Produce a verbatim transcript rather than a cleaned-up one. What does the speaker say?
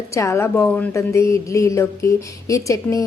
చాలా బాగుంటుంది ఇడ్లీలోకి ఈ చట్నీ.